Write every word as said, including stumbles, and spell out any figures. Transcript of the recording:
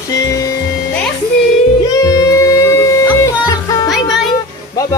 Merci. Au revoir. Bye bye. Bye bye.